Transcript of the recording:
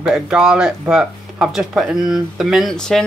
A bit of garlic, but I've just put in the mince in.